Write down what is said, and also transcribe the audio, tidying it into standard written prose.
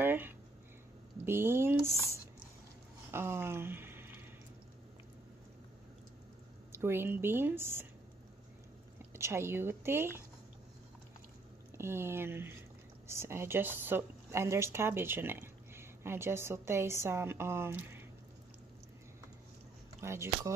Beans, green beans, chayote, and I just so, and there's cabbage in it. I just saute some what do you call